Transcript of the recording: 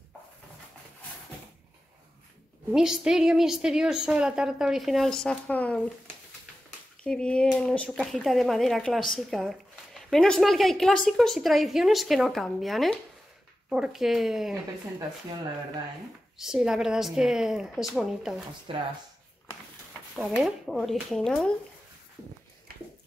Misterio misterioso, la tarta original Safa. Qué bien, en su cajita de madera clásica. Menos mal que hay clásicos y tradiciones que no cambian, ¿eh? Porque... Qué presentación, la verdad, ¿eh? Sí, la verdad es que es bonita. Ostras. A ver, original.